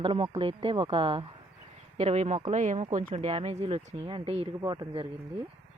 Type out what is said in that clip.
మొక్కలు అయితే ఒక 20 మొక్కలు ఏమో కొంచెం డ్యామేజీలు వచ్చినాయి, అంటే ఇరిగిపోవటం జరిగింది.